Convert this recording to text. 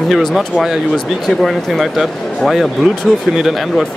Here is not via USB cable or anything like that. Via Bluetooth, you need an Android.